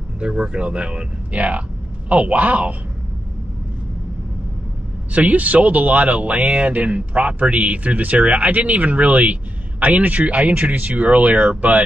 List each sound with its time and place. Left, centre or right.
0.2 s speech: right
1.3 s speech: right
5.1 s speech: right